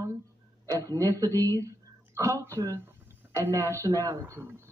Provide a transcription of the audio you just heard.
Ethnicities, cultures, and nationalities.